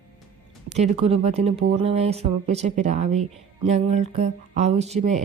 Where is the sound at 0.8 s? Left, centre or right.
Centre.